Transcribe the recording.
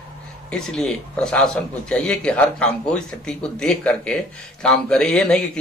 इसलिए प्रशासन को चाहिए कि हर काम को, स्थिति को देख करके काम करे। ये नहीं कि।